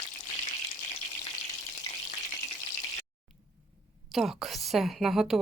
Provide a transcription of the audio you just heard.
Так, все, наготувала.